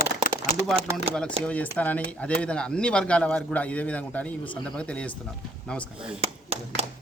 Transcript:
అందుబాటులో ఉండి వాళ్ళకి సేవ చేస్తానని, అదేవిధంగా అన్ని వర్గాల వారికి కూడా ఇదే విధంగా ఉంటానని ఈ సందర్భంగా తెలియజేస్తున్నాను. నమస్కారం.